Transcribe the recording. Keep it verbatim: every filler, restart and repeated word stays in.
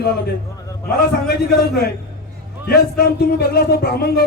ते मला सांगायची गरज नाही. हेच काम तुम्ही बघला तर ब्राह्मणगाव.